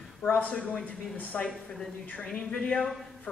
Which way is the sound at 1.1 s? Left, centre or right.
Left.